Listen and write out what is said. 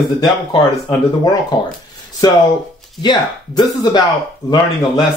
The Devil card is under the World card. So, yeah, this is about learning a lesson.